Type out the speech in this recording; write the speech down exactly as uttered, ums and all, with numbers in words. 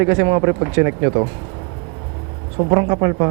Kasi mga pre, pag chinek nyo to, sobrang kapal pa.